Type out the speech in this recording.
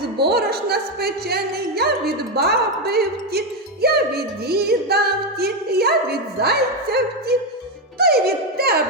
З борошна спечений, я від баби втік, я від діда втік, я від зайця втік, то й від тебе.